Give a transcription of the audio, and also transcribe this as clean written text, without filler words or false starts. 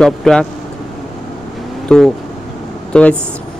Top truck. তো guys.